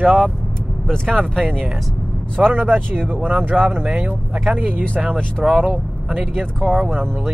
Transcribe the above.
Job, but it's kind of a pain in the ass. So I don't know about you, but when I'm driving a manual, I kind of get used to how much throttle I need to give the car when I'm releasing.